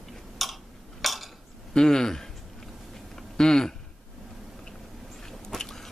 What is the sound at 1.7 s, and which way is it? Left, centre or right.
Speech, centre.